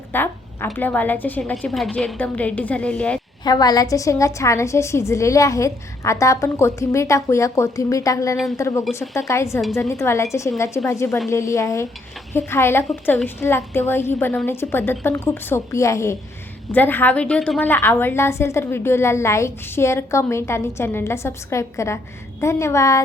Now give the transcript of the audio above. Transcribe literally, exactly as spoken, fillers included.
आपल्या वालाच्या शेंगाची भाजी एकदम रेडी झालेली आहे. ह्या वालाच्या शेंगा छान अशा शिजलेल्या आहेत. आता आपण कोथिंबीर टाकूया. कोथिंबीर टाकल्यानंतर बघू शकता काय झणझणीत वालाच्या शेंगाची भाजी बनलेली आहे. हे खायला खूप चविष्ट लागते व ही बनवण्याची पद्धत पण खूप सोपी आहे. जर हा व्हिडिओ तुम्हाला आवडला असेल तर व्हिडिओला like, share, comment आणि चॅनलला सबस्क्राईब करा. धन्यवाद.